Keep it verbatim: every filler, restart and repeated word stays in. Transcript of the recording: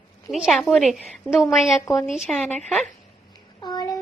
นิชาพูดดิ ดูมายากลนิชานะคะ โอ